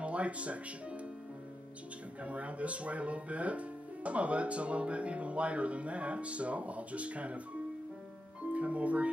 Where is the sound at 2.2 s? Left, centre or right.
Right.